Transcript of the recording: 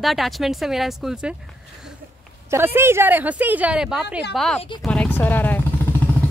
Attachment से मेरा school से। हंसे ही जा रहे, हंसे ही जा रहे, बाप रे बाप। हमारा एक सर आ रहा है।